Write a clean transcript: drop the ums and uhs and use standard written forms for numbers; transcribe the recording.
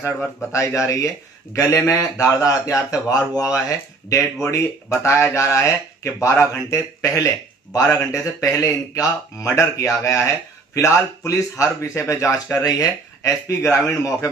वर्ष बताई जा रही है। गले में धारदार हथियार से वार हुआ हुआ है। डेड बॉडी बताया जा रहा है कि 12 घंटे से पहले इनका मर्डर किया गया है। फिलहाल पुलिस हर विषय पर जांच कर रही है। एसपी ग्रामीण मौके।